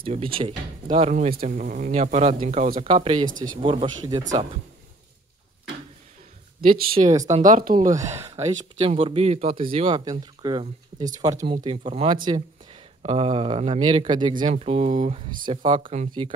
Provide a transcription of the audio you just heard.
De obicei. Dar nu este neapărat din cauza caprei, este vorba și de țap. Deci, standardul, aici putem vorbi toată ziua pentru că este foarte multă informație. În America, de exemplu, se fac în fiecare